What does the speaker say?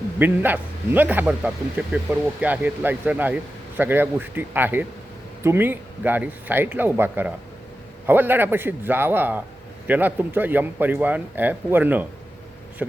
बिंदास न घाबरता, तुमचे पेपर ओके आहेत, लायसन आहे, सगळ्या गोष्टी आहेत, तुम्ही गाडी साईडला उभा करा, हवालदारापाशी जावा, त्याला तुमचं एम परिवहन ॲपवरनं.